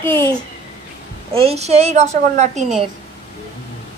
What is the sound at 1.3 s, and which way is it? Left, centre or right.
A woman's voice, right.